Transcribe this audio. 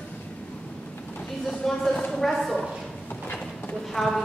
Jesus wants us to wrestle with how we